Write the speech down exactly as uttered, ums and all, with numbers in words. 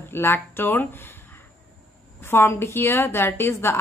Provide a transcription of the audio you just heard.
Lactone formed here, that is the